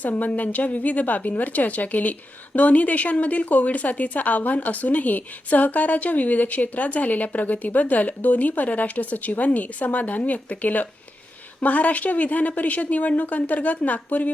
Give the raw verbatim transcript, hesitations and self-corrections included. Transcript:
संबंधांच्या विविध बाबींवर चर्चा केली. दोन्ही देशांमधील कोविड साथीचं आव्हान असूनही सहकाराच्या विविध क्षेत्रात झालेल्या प्रगतीबद्दल दोन्ही परराष्ट्र सचिवांनी समाधान व्यक्त केलं. महाराष्ट्र विधान परिषद निवडणूक अंतर्गत नागपूर.